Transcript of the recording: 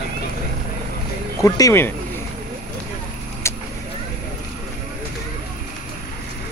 குட்டி மீன்.